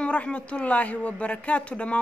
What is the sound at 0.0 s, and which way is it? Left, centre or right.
Speech, left.